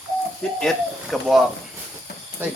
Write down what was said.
11 กระบอก